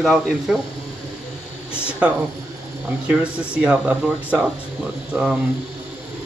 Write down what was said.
Without infill. So I'm curious to see how that works out, but.